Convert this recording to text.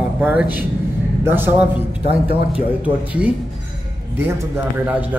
A parte da sala VIP, tá? Então aqui, ó, eu tô aqui dentro, na verdade, da